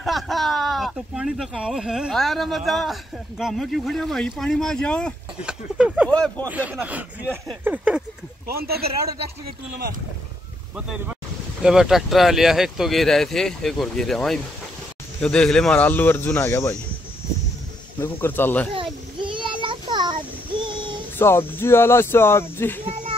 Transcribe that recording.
तो पानी दिखाओ है। आया ना मजा। गांव में क्यों खड़े हो भाई, पानी में आ जाओ। ओए फोन देखना कीजिए। फोन तो तेरे ट्रैक्टर के टूल में बता। ये भाई ट्रैक्टर आ लिया है, एक तो गिर रहे थे, एक और गिर रहा वहीं। ये देख ले हमारा अल्लू अर्जुन आ गया भाई, देखो कर चल रहा है। सब्जी वाला सब्जी।